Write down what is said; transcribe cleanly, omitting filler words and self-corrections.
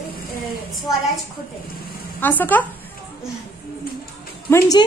स्वराज खोटे. असं का? म्हणजे?